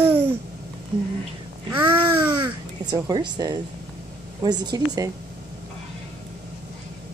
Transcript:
That's what horse says. What does the kitty say?